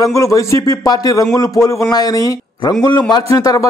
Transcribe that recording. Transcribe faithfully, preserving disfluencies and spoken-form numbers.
రంగులు YCP party రంగులను పోలి ఉన్నాయని, రంగులను మార్చిన తర్వాత.